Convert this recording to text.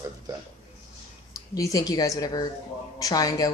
At the temple. Do you think you guys would ever try and go